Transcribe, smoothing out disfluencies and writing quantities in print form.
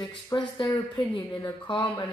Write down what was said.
Express their opinion in a calm and